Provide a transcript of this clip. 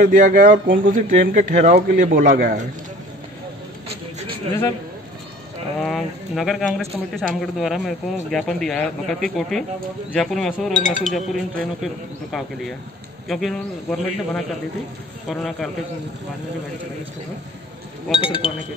दिया गया और कौन कौन सी ट्रेन के ठहराव के लिए बोला गया है? जी सर, नगर कांग्रेस कमेटी शामगढ़ द्वारा मेरे को ज्ञापन दिया है भगत की कोठी जयपुर मैसूर और मैसूर जयपुर इन ट्रेनों के रुकाव के लिए, क्योंकि उन्होंने गवर्नमेंट ने मना कर दी थी कोरोना काल के बाद में जो गाड़ी चलाई उसके बाद वापस रुकवाने के।